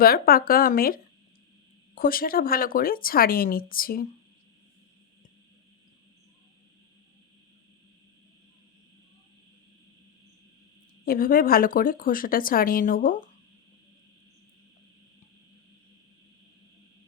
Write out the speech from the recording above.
এবার পাকা আমের খোসাটা ভালো করে ছাড়িয়ে নিচ্ছি। এভাবে ভালো করে খোসাটা ছাড়িয়ে নেব।